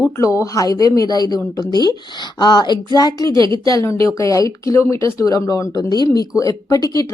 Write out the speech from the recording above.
రూట్లో హైవే మీద ఇది ఉంటుంది. ఎగ్జాక్ట్లీ జగిత్యాల నుండి ఒక 8 కిలోమీటర్స్ దూరంలో ఉంటుంది. మీకు ఎప్పటికీ.